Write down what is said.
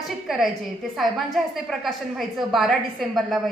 करायचे. ते साहेबांच्या हस्ते प्रकाशन व्हायचं, 12 डिसेंबरला व्हायचं.